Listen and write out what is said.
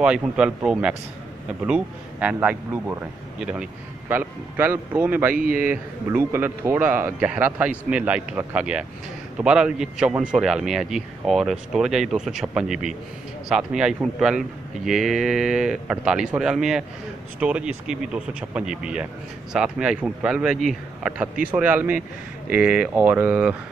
iPhone 12 Pro Max blue and light blue बोल रहे हैं। ये देख ली 12 प्रो में भाई ये ब्लू कलर थोड़ा गहरा था, इसमें लाइट रखा गया है। तो बहरहाल ये 5400 रियाल में है जी और स्टोरेज है ये 256 GB। साथ में आईफोन 12 ये 4800 रियाल में है, स्टोरेज इसकी भी 256 GB है। साथ में आईफोन 12 है जी 3800 रियाल में और।